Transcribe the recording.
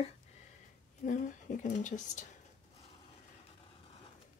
You know, you can just